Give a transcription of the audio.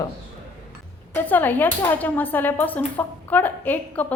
तर चला, या चहाच्या मसाल्यापासून फक्कड 1 कप.